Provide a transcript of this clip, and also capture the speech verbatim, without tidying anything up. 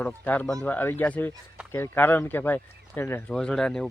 થોડોક તાર બાંધવા આવી ગયા છે કે કારણ કે ભાઈ એને રોજડા ને એવું.